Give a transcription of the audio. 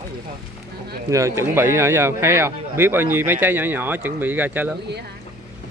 Giờ chuẩn bị nè, giờ thấy không? Biết bao nhiêu mấy trái nhỏ nhỏ chuẩn bị ra trái lớn.